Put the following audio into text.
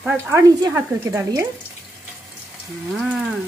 और नीचे हाथ करके डालिए। हाँ।